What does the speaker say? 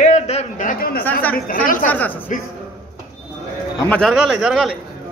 అమ్మ జరగాలి జరగాలి.